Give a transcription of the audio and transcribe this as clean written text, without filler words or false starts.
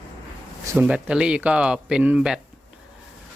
ส่วนแบตเตอรี่ก็เป็นแบต